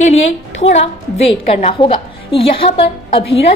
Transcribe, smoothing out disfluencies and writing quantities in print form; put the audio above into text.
के लिए थोड़ा वेट करना होगा। यहाँ पर अभीरा।